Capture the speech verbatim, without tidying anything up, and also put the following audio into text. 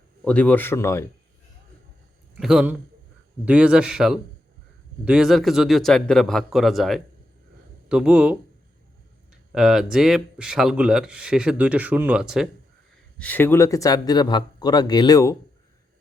অধিবর্ষ নয়। এখন দুই হাজার সাল, দুই হাজারকে যদিও চার দ্বারা ভাগ করা যায়, তবুও যে সালগুলার শেষে দুইটা শূন্য আছে সেগুলোকে চার দ্বারা ভাগ করা গেলেও।